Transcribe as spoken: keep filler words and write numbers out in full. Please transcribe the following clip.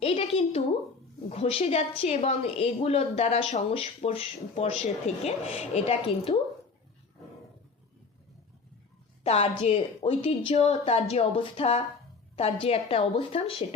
এইটা কিন্তু ঘষে যাচ্ছে এবং এগুলোর দ্বারা সংস্পর্শে থেকে এটা কিন্তু তার যে ঐতিহ্য, তার যে অবস্থা, তার যে একটা অবস্থান, সেটা।